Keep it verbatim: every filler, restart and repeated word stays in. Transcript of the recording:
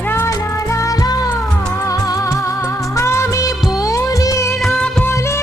লা লা লা। আমি বলি না বলি।